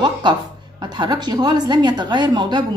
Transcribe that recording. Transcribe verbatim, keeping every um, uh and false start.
توقف، ما اتحركش خالص، لم يتغير موضعه.